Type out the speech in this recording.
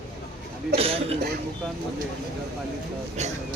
आणि त्या निवडणुकांमध्ये नगरपालिका असो, नगर